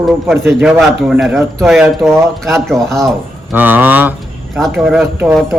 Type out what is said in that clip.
ઉપરથી જવાતું અને રસ્તો હતો કાચો હાવ. હા. કાચો રસ્તો હતો.